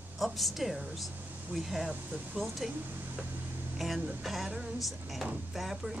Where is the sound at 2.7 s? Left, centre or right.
Right.